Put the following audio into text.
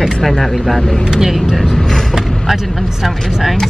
I explained that really badly. Yeah, you did. I didn't understand what you were saying.